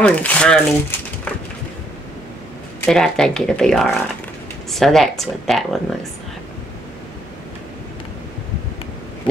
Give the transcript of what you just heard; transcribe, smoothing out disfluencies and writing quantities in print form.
One's tiny, but I think it'll be all right. So that's what that one looks like.